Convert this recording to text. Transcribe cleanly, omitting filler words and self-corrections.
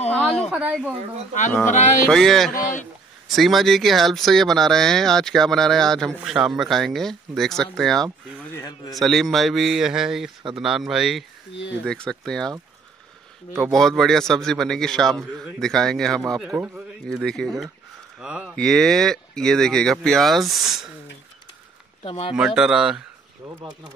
आलू फ्राई बोल दो। आलू फ्राई। तो ये सीमा जी की हेल्प से ये बना रहे हैं। आज क्या बना रहे हैं, आज हम शाम में खाएंगे, देख सकते हैं आप। सलीम भाई भी ये है, अदनान भाई, ये देख सकते हैं आप। तो बहुत बढ़िया सब्जी बनेगी, शाम दिखाएंगे हम आपको। ये देखिएगा, ये देखिएगा प्याज, टमाटर।